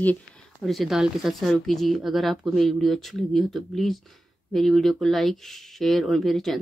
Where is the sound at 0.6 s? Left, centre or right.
Centre.